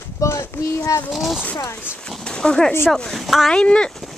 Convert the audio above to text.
But we have a little surprise. Okay, so I'm.